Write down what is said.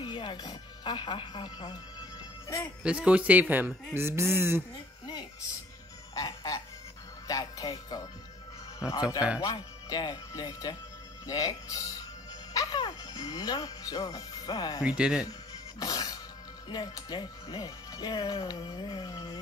Let's go save him. Bzz, bzz. That tickle. Not so fast. Next. Not so fast. We did it. Next. Yeah.